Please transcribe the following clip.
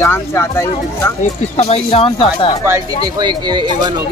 Iran से आता है ये पिस्ता। ये पिस्ता भाई ईरान से आता है। क्वालिटी देखो, एक A1 होगी।